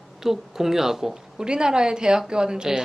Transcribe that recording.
또 공유하고. 우리나라의 대학교와는 좀 네.